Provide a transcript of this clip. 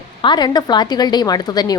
ആ രണ്ട് ഫ്ളാറ്റുകളുടെയും അടുത്ത് തന്നെ.